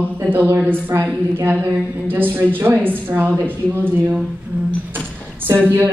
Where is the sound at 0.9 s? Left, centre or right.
Right.